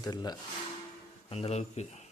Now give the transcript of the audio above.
தெரில அந்தளவுக்கு.